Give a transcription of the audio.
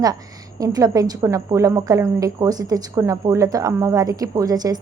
ఇంట్లో పెంచుకున్న పూల మొక్కల నుండి కోసి తెచ్చుకున్న పూలతో అమ్మవారికి పూజ చేస్తారు.